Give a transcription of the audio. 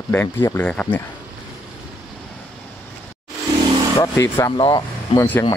แดงเพียบเลยครับเนี่ย รถถีบสามล้อเมืองเชียงใหม่